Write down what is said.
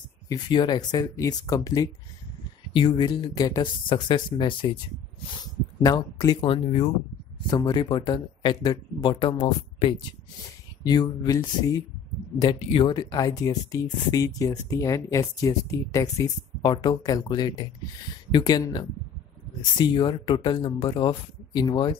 If your Excel is complete, you will get a success message. Now click on View Summary button at the bottom of page. You will see that your IGST, CGST and SGST tax is auto calculated. You can see your total number of invoice.